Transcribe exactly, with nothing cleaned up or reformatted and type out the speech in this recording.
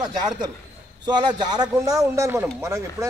జారుతారు. So అలా జారకుండా ఉండాలి మనం. మనం ఎప్పుడైనా.